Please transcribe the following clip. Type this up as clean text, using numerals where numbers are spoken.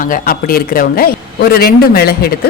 அப்படி இருக்கிறவங்க ஒரு 2 மிளகு எடுத்து